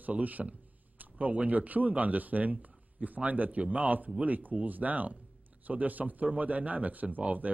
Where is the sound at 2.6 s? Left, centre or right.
Right.